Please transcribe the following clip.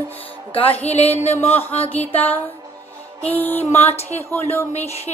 গাহিলেন মহাগীতা। এই মাঠে হলো মেষের।